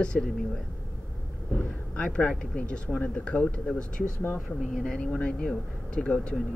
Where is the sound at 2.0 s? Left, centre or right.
Centre.